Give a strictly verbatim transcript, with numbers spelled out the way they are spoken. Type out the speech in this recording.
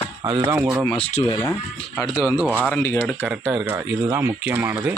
அதுதான் உங்களோட மஸ்ட்டு வேலை. அடுத்து வந்து வாரண்டி கார்டு கரெக்டாக இருக்கா, இதுதான் முக்கியமானது.